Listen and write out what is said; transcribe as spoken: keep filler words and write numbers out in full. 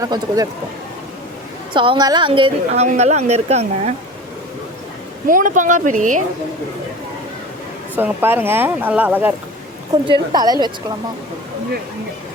கொஞ்சம் கொஞ்சம் எடுத்துப்போம். ஸோ அவங்கெல்லாம் அங்கே அவங்கெல்லாம் அங்கே இருக்காங்க. மூணு பங்கா பிரி. ஸோ அங்கே பாருங்கள், நல்லா அழகாக இருக்கு. கொஞ்சம் எடுத்து தலையில் வச்சுக்கலாமா?